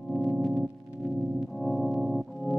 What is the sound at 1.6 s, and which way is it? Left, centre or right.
Music, centre.